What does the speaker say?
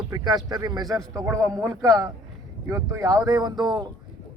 Precautionary measures ತಗೊಳ್ಳುವ ಮೂಲಕ ಇವತ್ತು ಯಾವುದೇ ಒಂದು.